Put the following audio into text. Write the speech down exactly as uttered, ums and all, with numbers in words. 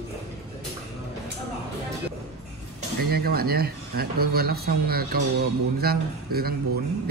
Đây nha các bạn nhé. Đấy, tôi vừa lắp xong cầu bốn răng, từ răng bốn.